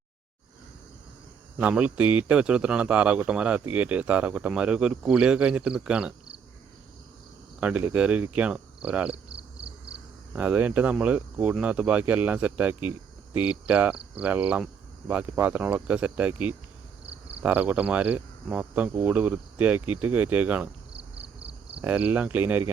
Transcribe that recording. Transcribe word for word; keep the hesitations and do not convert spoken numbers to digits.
നമ്മൾ തീറ്റ വെച്ച് കൊടുത്തിട്ടാണ് താറാക്കുട്ടന്മാരെ അകത്ത് കയറ്റിയത്. താറാക്കുട്ടന്മാരൊക്കെ ഒരു കുളിയൊക്കെ കഴിഞ്ഞിട്ട് നിൽക്കുകയാണ്. കണ്ടില്ലേ, കയറി ഇരിക്കുകയാണ് ഒരാൾ. അത് കഴിഞ്ഞിട്ട് നമ്മൾ കൂടിനകത്ത് ബാക്കിയെല്ലാം സെറ്റാക്കി, തീറ്റ, വെള്ളം, ബാക്കി പാത്രങ്ങളൊക്കെ സെറ്റാക്കി. താറാക്കുട്ടന്മാർ മൊത്തം കൂട് വൃത്തിയാക്കിയിട്ട് കയറ്റിയേക്കാണ്. എല്ലാം ക്ലീനായിരിക്കുകയാണ്.